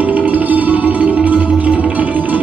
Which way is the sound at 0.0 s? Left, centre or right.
Right.